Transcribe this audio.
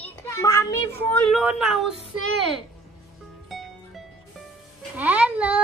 मामी फोन लो ना उससे। हेलो।